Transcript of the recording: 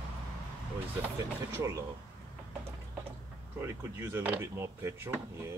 Oh, is the petrol low? Probably could use a little bit more petrol. Yeah.